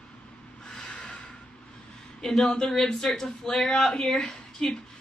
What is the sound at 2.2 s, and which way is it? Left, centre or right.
A woman's voice, centre.